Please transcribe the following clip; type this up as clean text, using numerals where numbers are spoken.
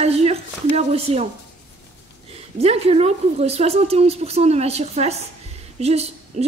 Azur, couleur océan. Bien que l'eau couvre 71% de ma surface, je